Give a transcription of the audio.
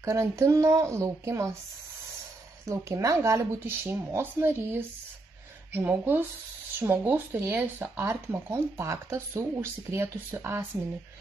Karantino laukime gali būti šeimos narys, žmogaus turėjusio artimą kontaktą su užsikrėtusiu asmeniu.